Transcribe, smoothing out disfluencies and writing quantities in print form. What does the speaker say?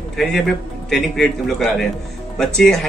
Third year में training period हम लोग करा रहे हैं। बच्चे।